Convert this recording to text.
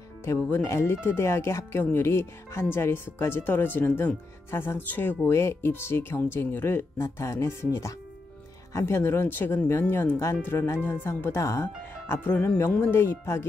대부분 엘리트 대학의 합격률이 한 자릿수까지 떨어지는 등 사상 최고의 입시 경쟁률을 나타냈습니다. 한편으론 최근 몇 년간 드러난 현상보다 앞으로는 명문대 입학이